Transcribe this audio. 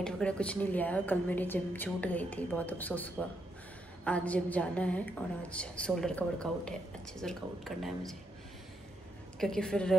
वगैरह कुछ नहीं लिया है और कल मेरी जिम छूट गई थी, बहुत अफसोस हुआ। आज जिम जाना है और आज शोल्डर का वर्कआउट है, अच्छे से वर्कआउट करना है मुझे, क्योंकि फिर।